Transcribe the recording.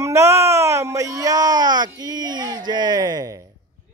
यमुना मैया की जय।